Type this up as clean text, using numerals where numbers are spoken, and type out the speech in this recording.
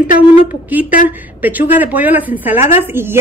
Uno poquita pechuga de pollo a las ensaladas y ya.